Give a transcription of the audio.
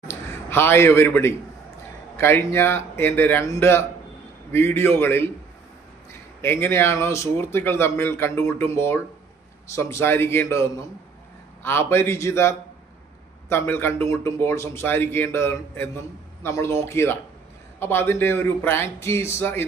Hi everybody. കഴിഞ്ഞ എൻ്റെ രണ്ട് വീഡിയോകളിൽ എങ്ങനെയാണ് സുഹൃത്തുക്കൾ തമ്മിൽ കണ്ടുമുട്ടുമ്പോൾ സംസാരിക്കേണ്ടതെന്നും അപരിചിതർ തമ്മിൽ കണ്ടുമുട്ടുമ്പോൾ സംസാരിക്കേണ്ടത് എന്നും നമ്മൾ നോക്കിയതാണ്. അപ്പോൾ അതിൻ്റെ ഒരു പ്രാക്ടീസ്.